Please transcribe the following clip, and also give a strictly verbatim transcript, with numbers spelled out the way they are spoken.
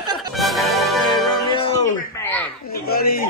Hey, Romeo. Hey, buddy.